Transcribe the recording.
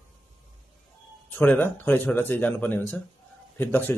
छोडेर थोरै छोडेर चाहिँ जानुपर्ने हुन्छ। फेरि दक्षिण।